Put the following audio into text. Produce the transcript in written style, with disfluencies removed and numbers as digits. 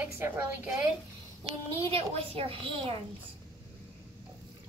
Mix it really good. You knead it with your hands.